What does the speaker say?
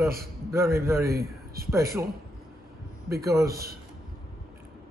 Very, very special because